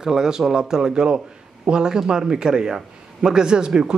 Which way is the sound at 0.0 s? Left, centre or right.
Centre.